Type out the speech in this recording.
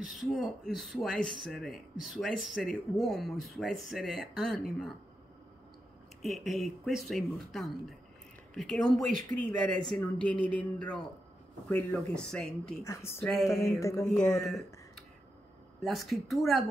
Il suo essere uomo, il suo essere anima. E questo è importante, perché non puoi scrivere se non tieni dentro quello che senti. Assolutamente concordo. La scrittura.